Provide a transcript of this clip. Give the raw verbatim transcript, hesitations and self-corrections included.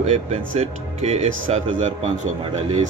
ए पैंसठ के एस सात हज़ार पाँच सौ मॉडल है।